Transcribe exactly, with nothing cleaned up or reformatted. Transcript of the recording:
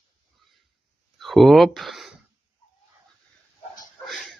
Хоп.